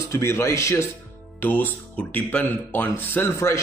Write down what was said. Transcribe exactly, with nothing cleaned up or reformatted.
To be righteous, those who depend on self-righteousness.